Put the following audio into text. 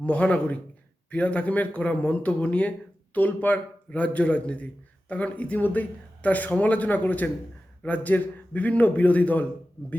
মহানাগরিক ফিরহাদ হাকিমের করা মন্তব্য নিয়ে তোলপাড় রাজ্য রাজনীতি। তখন ইতিমধ্যেই তার সমালোচনা করেছেন রাজ্যের বিভিন্ন বিরোধী দল।